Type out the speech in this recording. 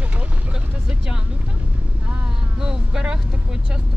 Как-то затянуто. Но в горах такое часто.